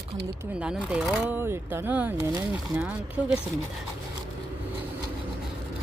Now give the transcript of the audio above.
느낌이 나는데요. 일단은 얘는 그냥 키우겠습니다.